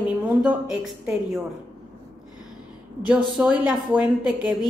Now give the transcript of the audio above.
Mi mundo exterior. Yo soy la fuente que